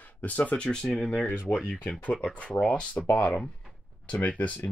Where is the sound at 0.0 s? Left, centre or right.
Left.